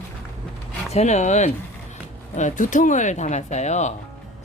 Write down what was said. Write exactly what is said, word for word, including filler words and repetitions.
저는 어, 두 통을 담았어요.